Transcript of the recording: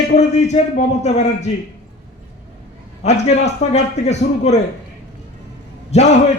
করে দিয়েছেন মমতা ব্যানার্জি। আজকে রাস্তাঘাট থেকে শুরু করে যা হয়েছে।